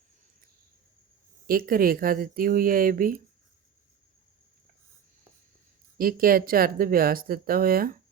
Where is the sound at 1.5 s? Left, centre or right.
Right.